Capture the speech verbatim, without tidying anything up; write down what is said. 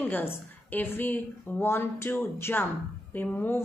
Fingers. If we want to jump, we move.